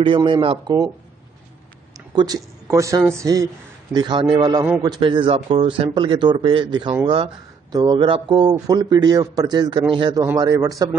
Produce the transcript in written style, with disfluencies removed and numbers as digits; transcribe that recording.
Video में मैं आपको कुछ क्वेश्चंस ही दिखाने वाला हूं, कुछ पेजेस आपको सैंपल के तौर पे दिखाऊंगा। तो अगर आपको full PDF purchase करनी है तो हमारे व्हाट्सएप।